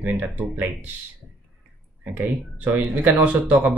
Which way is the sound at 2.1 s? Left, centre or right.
Right.